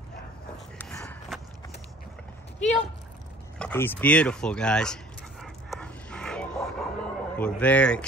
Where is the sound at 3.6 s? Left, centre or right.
Centre.